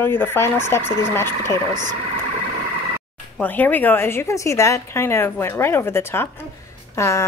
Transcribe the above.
Show you the final steps of these mashed potatoes. Well, here we go. As you can see, that kind of went right over the top.